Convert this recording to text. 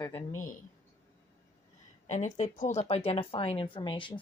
Than me. And if they pulled up identifying information.